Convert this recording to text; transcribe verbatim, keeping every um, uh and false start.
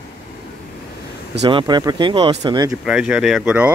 Mas é uma praia pra quem gosta, né? De praia de areia grossa.